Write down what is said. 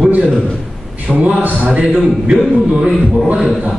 번째는 평화 4대 등 명분론의 포로가 되었다.